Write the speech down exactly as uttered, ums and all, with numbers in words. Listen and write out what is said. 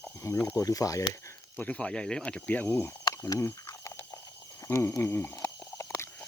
มันต้องเปิดถึงฝาใหญ่เปิดถึงฝาใหญ่เลยอาจจะเปี้ยงูมัน อืมอืมอืม